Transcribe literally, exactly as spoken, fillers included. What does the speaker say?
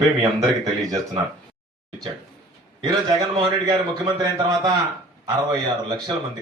మీ అందరికీ తెలియజేస్తున్నాను. ఇచ్చాడు. ఈరోజు జగన్మోహన్ రెడ్డి గారు ముఖ్యమంత్రి అయిన తర్వాత అరవై ఆరు లక్షల మంది.